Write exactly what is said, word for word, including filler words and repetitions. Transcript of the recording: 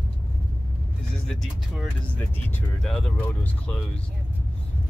Is this the detour? This is the detour. The other road was closed.